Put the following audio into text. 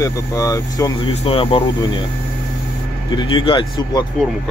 Все навесное оборудование. Передвигать всю платформу.